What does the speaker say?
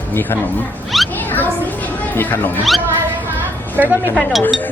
มีขนม มีขนม แล้วก็มีขนม